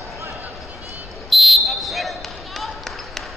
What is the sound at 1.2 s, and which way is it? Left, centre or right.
Basketball bounce, centre.